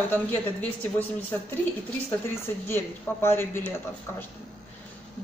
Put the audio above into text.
Анкеты 283 и 339 по паре билетов каждому.